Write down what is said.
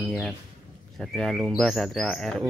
Ya, Satria Lumba, Satria RU.